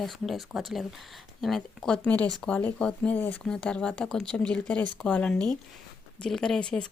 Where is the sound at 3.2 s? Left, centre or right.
Left.